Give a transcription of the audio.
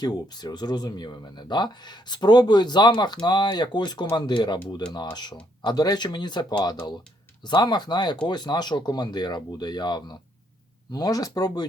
Обстріл, зрозуміли мене, да? Спробують замах на якогось командира буде нашого. А до речі, мені це падало. Замах на якогось нашого командира буде явно. Може, спробують.